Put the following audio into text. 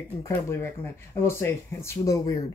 Incredibly recommend. I will say it's a little weird.